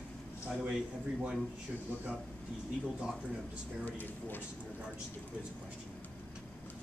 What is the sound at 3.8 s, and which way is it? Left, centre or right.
Speech, left.